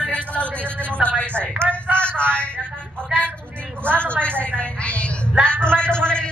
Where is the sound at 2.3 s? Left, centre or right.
Left.